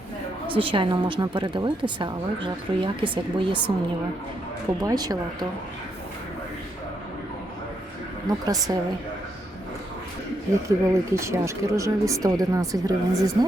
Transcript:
Звичайно, можна передивитися, але вже про якість, якби є сумніви. Побачила, то ну, красивий. Які великі чашки рожеві, 111 гривень зі знижкою.